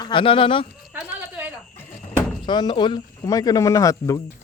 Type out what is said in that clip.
Ano? Sana all, Ate Wena. Sana all. Kumain ka naman ng hotdog.